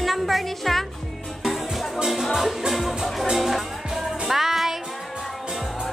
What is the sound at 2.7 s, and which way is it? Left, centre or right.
Speech, centre.